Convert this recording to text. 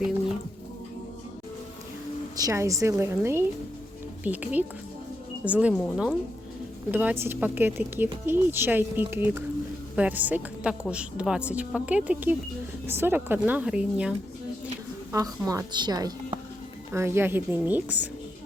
Гривні. Чай зелений Піквік з лимоном 20 пакетиків і чай Піквік персик також 20 пакетиків 41 гривня. Ахмат чай ягідний мікс.